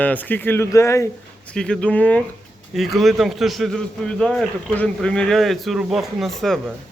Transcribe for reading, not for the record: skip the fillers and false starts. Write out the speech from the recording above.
Скільки людей, скільки думок. І коли там хтось щось розповідає, то кожен приміряє цю рубаху на себе.